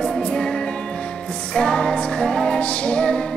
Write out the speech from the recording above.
The sky's crashing.